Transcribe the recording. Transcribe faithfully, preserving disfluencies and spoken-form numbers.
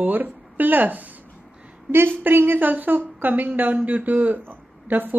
Plus. This spring is also coming down due to the